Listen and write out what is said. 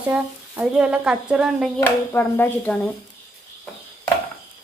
പക്ഷേ അതിൽ വല്ല കച്ചറ ഉണ്ടെങ്കിൽ അത് പെടണ്ട വെച്ചിട്ടാണ്.